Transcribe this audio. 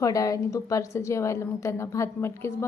थोड्या वेळाने दुपारचं जेवायला मग त्यांना भात मटकीच.